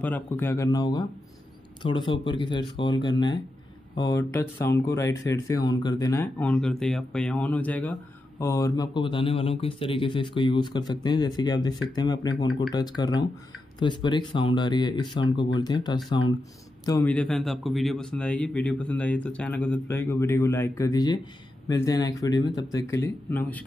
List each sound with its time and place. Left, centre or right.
0.0 s a man's voice: centre